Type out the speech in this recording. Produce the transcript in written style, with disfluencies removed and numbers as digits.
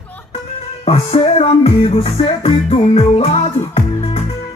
Parceiro, amigo, sempre do meu lado.